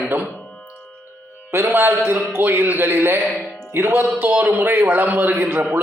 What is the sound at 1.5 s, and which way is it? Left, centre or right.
A man's voice, right.